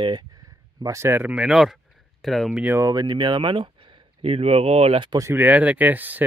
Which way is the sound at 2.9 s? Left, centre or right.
Right.